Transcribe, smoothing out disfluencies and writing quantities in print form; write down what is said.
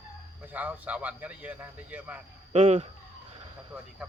เมื่อเช้าสาวันก็ได้เยอะนะได้เยอะมาก เออ ครับสวัสดีครับ